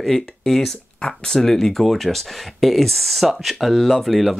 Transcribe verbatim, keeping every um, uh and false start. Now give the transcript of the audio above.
It is absolutely gorgeous. It is such a lovely, lovely